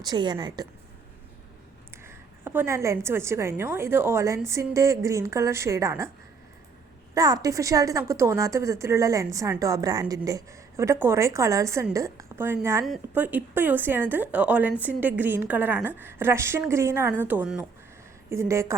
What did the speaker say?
ചെയ്യാനായിട്ട്. അപ്പോൾ ഞാൻ ലെൻസ് വെച്ച് കഴിഞ്ഞു. ഇത് ഓലൻസിന്റെ ഗ്രീൻ കളർ ഷെയ്ഡാണ്. ഒരു ആർട്ടിഫിഷ്യാലിറ്റി നമുക്ക് തോന്നാത്ത വിധത്തിലുള്ള ലെൻസാണ് കേട്ടോ ആ ബ്രാൻഡിന്റെ. ഇവരുടെ കുറേ കളേഴ്സ് ഉണ്ട്. അപ്പോൾ ഞാൻ ഇപ്പോൾ യൂസ് ചെയ്യണത് ഓലൻസിന്റെ ഗ്രീൻ കളറാണ്. റഷ്യൻ ഗ്രീൻ ആണെന്ന് തോന്നുന്നു ഇതിന്റെ.